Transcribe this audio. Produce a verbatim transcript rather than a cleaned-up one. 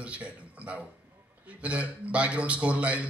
തീർച്ചയായിട്ടും ഉണ്ടാവും. പിന്നെ ബാക്ക്ഗ്രൗണ്ട് സ്കോറിലായാലും.